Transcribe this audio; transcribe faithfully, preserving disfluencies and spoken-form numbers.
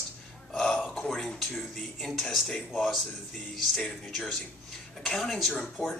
Uh, according to the intestate laws of the state of New Jersey. Accountings are important.